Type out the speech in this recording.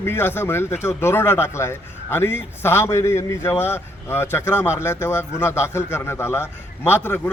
मी असं म्हणेल त्याच्यावर दरोडा टाकला आहे आणि 6 महिने यांनी जेव्हा चकरा मारल्या तेव्हा गुन्हा दाखल करण्यात आला. मात्र गुन्हा